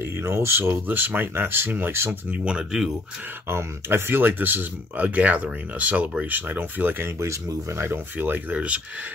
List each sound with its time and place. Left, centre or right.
0.0 s speech: right
2.3 s speech: centre
3.4 s speech: right
7.2 s speech: right
7.8 s speech: right